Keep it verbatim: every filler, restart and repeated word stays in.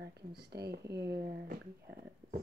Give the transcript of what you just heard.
I can stay here because.